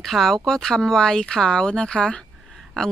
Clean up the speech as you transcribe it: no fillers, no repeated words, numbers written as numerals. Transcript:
ขาวก็ทำไวน์ขาวนะคะ